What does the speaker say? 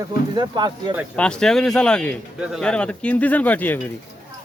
5 টাকা করে বেচা লাগে। এর বাদ কিনতেছেন কয় টাকা করে?